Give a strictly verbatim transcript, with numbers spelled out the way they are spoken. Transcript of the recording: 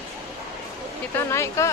Kita naik ke